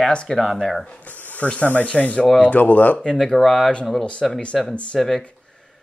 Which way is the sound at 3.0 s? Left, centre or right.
Centre.